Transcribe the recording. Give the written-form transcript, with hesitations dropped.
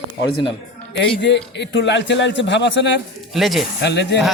Original. এই যে একটু লালচে লালচে ভাব আছে না? লেজে। হ্যাঁ, লেজে।